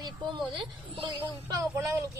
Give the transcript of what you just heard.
போகும்போது உங்களுக்கு இங்கே விற்பாங்க பொன்னாங்கண்ணி.